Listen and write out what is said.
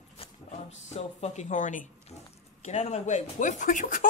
Oh, I'm so fucking horny. Get out of my way. Where you going?